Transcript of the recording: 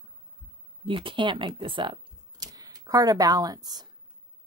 You can't make this up. Card of balance.